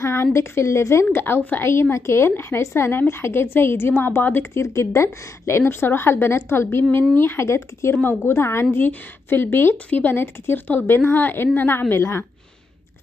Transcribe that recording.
عندك في ال living أو في اي مكان. إحنا لسه هنعمل حاجات زي دي مع بعض كتير جدا، لأن بصراحة البنات طالبين مني حاجات كتير موجودة عندي في البيت، في بنات كتير طالبينها ان أنا اعملها.